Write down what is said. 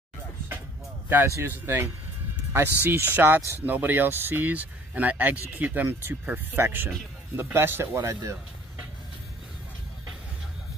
Guys, here's the thing. I see shots nobody else sees, and I execute them to perfection. I'm the best at what I do.